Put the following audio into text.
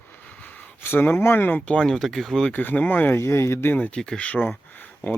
Все нормально, планів таких великих немає. Є єдине тільки що.